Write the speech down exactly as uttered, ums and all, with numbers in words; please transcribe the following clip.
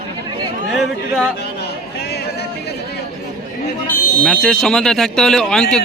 ম্যাচের সমাধান থাকতে হলে অয়নকে।